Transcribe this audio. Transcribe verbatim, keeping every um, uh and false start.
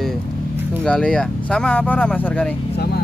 Tunggale ya. Sama apa ora, Mas, harganya? Sama.